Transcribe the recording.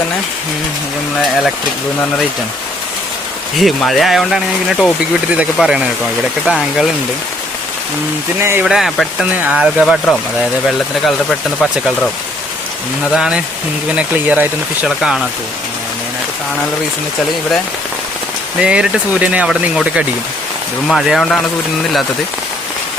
തന്നെ ഇത് നമ്മളെ ഇലക്ട്രിക് ബ്ലൂ എന്ന് പറഞ്ഞ റേറ്റാണ്. ഈ മഴ ആയതുകൊണ്ടാണ് ഞാൻ പിന്നെ ടോപ്പിക് വിട്ടിട്ട് ഇതൊക്കെ പറയണത് കേട്ടോ. ഇവിടെയൊക്കെ ടാങ്കുകളുണ്ട്. പിന്നെ ഇവിടെ പെട്ടെന്ന് ആൽഗ വാട്ടറാവും, അതായത് വെള്ളത്തിന്റെ കളർ പെട്ടെന്ന് പച്ച കളറാവും. അതാണ് നിങ്ങൾക്ക് പിന്നെ ക്ലിയർ ആയിട്ടൊന്നും ഫിഷുകളെ കാണാത്തത്. മെയിനായിട്ട് കാണാനുള്ള റീസൺ വെച്ചാൽ ഇവിടെ നേരിട്ട് സൂര്യനെ അവിടെ നിന്ന് ഇങ്ങോട്ടേക്ക് അടിക്കും. ഇതിപ്പോൾ മഴയായതുകൊണ്ടാണ് സൂര്യനൊന്നും ഇല്ലാത്തത്.